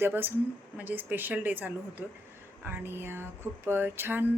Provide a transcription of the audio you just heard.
उद्यापासून म्हणजे special day चालू होतो आणि खूप छान.